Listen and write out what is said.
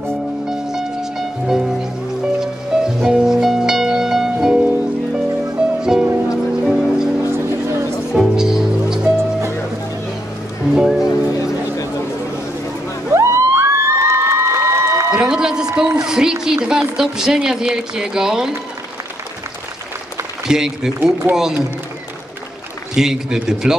Brawo dla zespołu Friki 2 z Dobrzenia Wielkiego. Piękny ukłon, piękny dyplom.